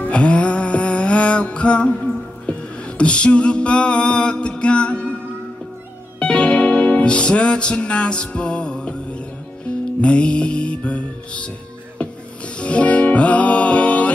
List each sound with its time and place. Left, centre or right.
0.0 s music: centre
3.0 s music: centre
6.1 s music: centre
10.0 s music: centre
12.5 s music: centre